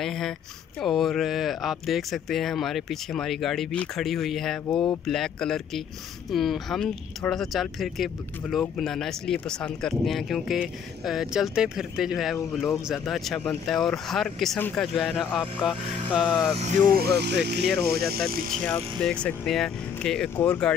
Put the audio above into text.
हैं और आप देख सकते हैं हमारे पीछे हमारी गाड़ी भी खड़ी हुई है, वो ब्लैक कलर की। हम थोड़ा सा चल फिर के व्लॉग बनाना इसलिए पसंद करते हैं क्योंकि चलते फिरते जो है वो व्लॉग ज़्यादा अच्छा बनता है और हर किस्म का जो है ना आपका व्यू क्लियर हो जाता है। पीछे आप देख सकते हैं कि एक और गाड़ी।